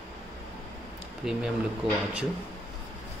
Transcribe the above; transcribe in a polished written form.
Premium look watch.